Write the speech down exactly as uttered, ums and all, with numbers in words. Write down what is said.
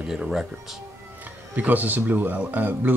Alligator Records. Because it's a blue, uh, blue.